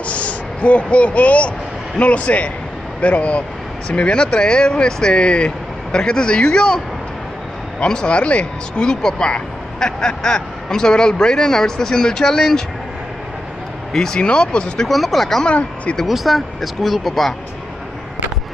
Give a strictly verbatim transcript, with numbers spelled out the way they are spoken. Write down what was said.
Oh, oh, oh. No lo sé. Pero si me vienen a traer este tarjetas de Yu-Gi-Oh, vamos a darle. Scooby papá. Vamos a ver al Brayden, a ver si está haciendo el challenge. Y si no, pues estoy jugando con la cámara. Si te gusta, Scooby papá.